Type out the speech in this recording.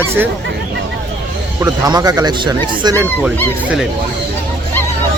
আছে, পুরো ধামাকা collection, excellent quality, excellent.